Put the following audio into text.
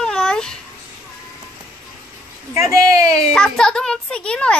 Mãe. Cadê? Tá todo mundo seguindo.